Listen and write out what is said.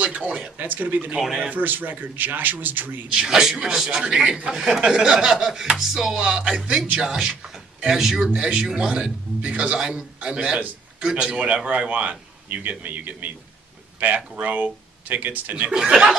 Like Conan. That's going to be the name of our first record, Joshua's Dream. Joshua's Dream. So I think, Josh, as you wanted, because I'm that good to you. Whatever I want, you get me. You get me back row tickets to Nickelback.